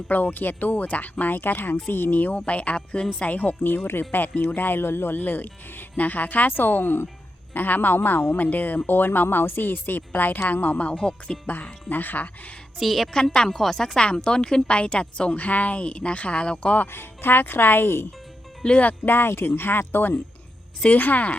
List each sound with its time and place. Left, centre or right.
0.1 s speech: left
2.5 s a woman's voice: left
10.9 s speech: centre
11.4 s speech: left
12.8 s a woman's voice: centre
13.1 s a woman's voice: centre
16.7 s speech: left
18.8 s speech: left